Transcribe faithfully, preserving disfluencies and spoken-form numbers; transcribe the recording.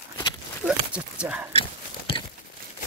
으짜짜.